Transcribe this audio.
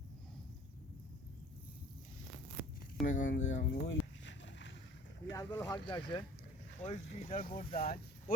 মনে করেন যে ওই। ওই।